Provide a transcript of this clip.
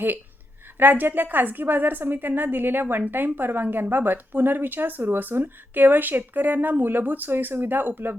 आहे. राज्यातल्या खासगी बाजार समित्यांना दिलेल्या वन टाईम परवानग्यांबाबत पुनर्विचार सुरू असून केवळ शेतकऱ्यांना मूलभूत सोयीसुविधा उपलब्ध.